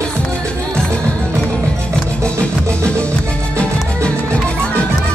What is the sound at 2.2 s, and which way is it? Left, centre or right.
Music, centre.